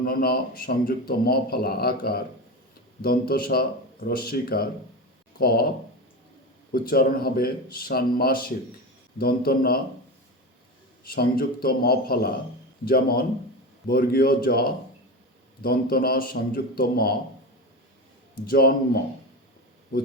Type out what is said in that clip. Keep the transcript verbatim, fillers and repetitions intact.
ন সংযুক্ত ম ফলা আকার, দন্তস রস্বীকার ক, উচ্চারণ হবে ষাণ্মাসিক। দন্ত ন সংযুক্ত ম ফলা, যেমন বর্গীয় জ, দন্ত ন সংযুক্ত ম, জন্ম।